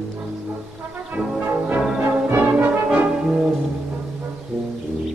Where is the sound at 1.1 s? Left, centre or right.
Right.